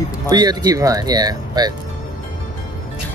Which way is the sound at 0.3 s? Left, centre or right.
Centre.